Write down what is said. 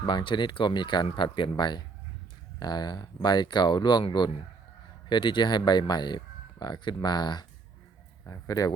บางชนิดก็มีการผลัดเปลี่ยนใบ ใบเก่าร่วงหล่น เพื่อที่จะให้ใบใหม่ ขึ้นมา เขาเรียก